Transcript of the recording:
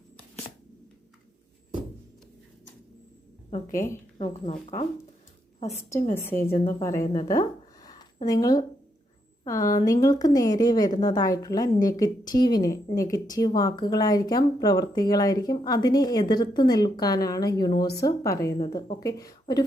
Okay, നമുക്ക് നോക്കാം. First message എന്ന് പറയുന്നത് നിങ്ങൾക്ക് നേരെ വരുന്നതായിട്ടുള്ള നെഗറ്റീവ് വാക്കുകളായിരിക്കാം, പ്രവൃത്തികളായിരിക്കും, അതിനെ എതിർത്ത് നിൽക്കാനാണ് യൂണിവേഴ്സ് പറയുന്നത്. ഓക്കെ, ഒരു